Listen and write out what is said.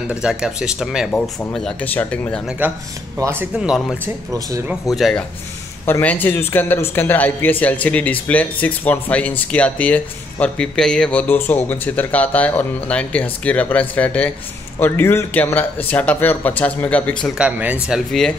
अंदर जाके आप सिस्टम में अबाउट फ़ोन में जाके सेटिंग में जाने का, वहाँ से एकदम नॉर्मल से प्रोसेसर में हो जाएगा। और मेन चीज़ उसके अंदर IPS LCD display 6.5 inch की आती है और PPI है वो 269 का आता है और 90 हर्ट्ज़ की रेफरेंस रेट है और dual camera setup है और 50 मेगापिक्सल का मेन सेल्फी है।